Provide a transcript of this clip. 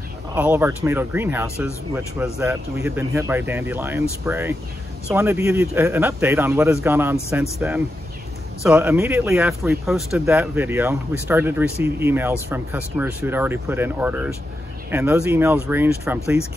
all of our tomato greenhouses, which was that we had been hit by dandelion spray. So I wanted to give you an update on what has gone on since then. So immediately after we posted that video, we started to receive emails from customers who had already put in orders. And those emails ranged from, please